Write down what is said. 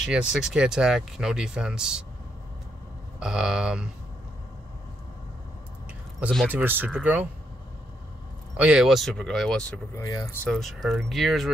She has 6k attack, no defense. Was it Multiverse Supergirl? Oh yeah, it was Supergirl. It was Supergirl, yeah. So her gears were